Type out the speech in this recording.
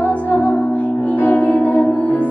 이게 다.